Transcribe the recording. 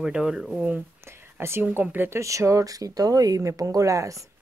Overall, así un completo shorts y todo, y me pongo las.